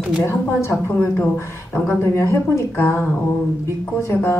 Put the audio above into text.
근데 한 번 작품을 또 영감님이랑 해보니까 믿고 제가.